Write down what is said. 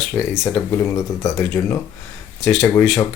আসলে এই সেটআপগুলো মূলত তাদের জন্য। চেষ্টা করি সব।